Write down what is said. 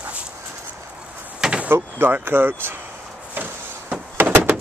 Oh, Diet Cokes.